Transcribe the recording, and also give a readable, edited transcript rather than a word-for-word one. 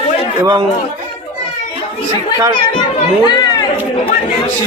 এবং শিক্ষার মূল।